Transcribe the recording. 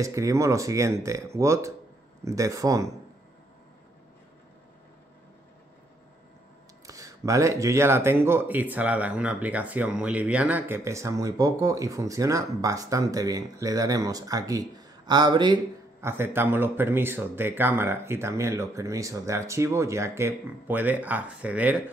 Escribimos lo siguiente: What the Phone. ¿Vale? Yo ya la tengo instalada, es una aplicación muy liviana que pesa muy poco y funciona bastante bien. Le daremos aquí a abrir, aceptamos los permisos de cámara y también los permisos de archivo, ya que puede acceder.